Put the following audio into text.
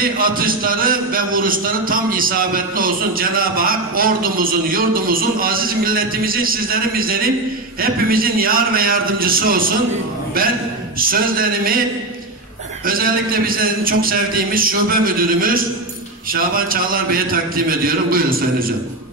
Atışları ve vuruşları tam isabetli olsun. Cenab-ı Hak ordumuzun, yurdumuzun, aziz milletimizin, sizlerin, bizlerin, hepimizin yar ve yardımcısı olsun. Ben sözlerimi özellikle bizlerin çok sevdiğimiz şube müdürümüz Şaban Çağlar Bey'e takdim ediyorum. Buyurun Sayın Hocam.